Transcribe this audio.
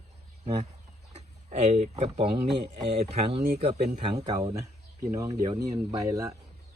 นะ ไอ้กระป๋องนี่ไอ้ถังนี่ก็เป็นถังเก่านะพี่น้องเดี๋ยวนี้มันใบละ